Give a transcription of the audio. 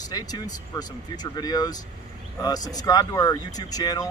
Stay tuned for some future videos. Subscribe to our YouTube channel.